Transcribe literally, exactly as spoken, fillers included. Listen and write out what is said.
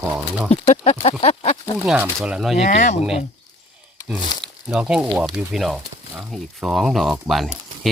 ของเนาะ พูดงามตัวละน้อยยายเกดพวกนี้ อืมดอกแห้งอวบอยู่พี่น้องเอาอีกสองดอกบาน